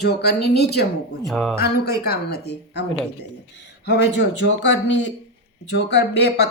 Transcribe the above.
જોકરની નીચે મૂકું છું. આનું કંઈ કામ નથી, આ મૂકી દઈએ. હવે જો જોકર બે.